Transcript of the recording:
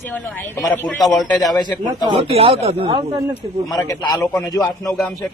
તમારા પૂરતા વોલ્ટેજ આવે છે? પૂરતા નથી આવતા જ નથી. આવતા જ નથી. તમારા કેટલા આ લોકોને જો 8-9 ગામ છે.